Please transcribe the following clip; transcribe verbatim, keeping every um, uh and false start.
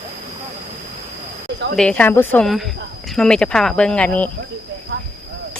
เดี๋ยวท่านผู้ชมน้องเมย์จะพามาเบิ่งงานนี้.